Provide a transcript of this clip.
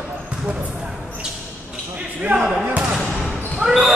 Не надо, не надо.